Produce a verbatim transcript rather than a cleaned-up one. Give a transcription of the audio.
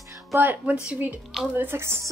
But once you read all of it, it's like so